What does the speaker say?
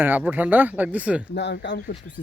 আপনার ঠান্ডা লাগতেছে? না, কাম করতেছি।